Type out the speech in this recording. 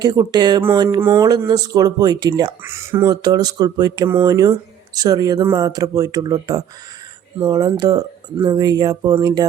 മോളിന്ന് സ്കൂളിൽ പോയിട്ടില്ല, മൂത്തോൾ സ്കൂളിൽ പോയിട്ടില്ല. മോനും ചെറിയത് മാത്രമേ പോയിട്ടുള്ളൂ കേട്ടോ. മോളെന്തോ ഇന്ന് വയ്യാ പോകുന്നില്ല.